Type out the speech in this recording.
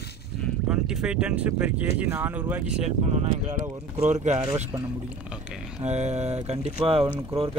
25 tons per KG 400 ரூபாய்க்கு sale பண்ணோன்னா எங்களால் 1 க்ரோருக்கு ஹார்வெஸ்ட் பண்ண முடியும். கண்டிப்பாக 1 க்ரோருக்கு.